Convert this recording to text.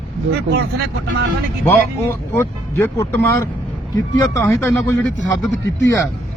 کوئی پولیس نے کٹ مار تاں نہیں کیتی؟ اوہ جے کٹ مار کیتی آ تاں ہی تاں ایہناں کول جیہڑی تشدد کیتی آ۔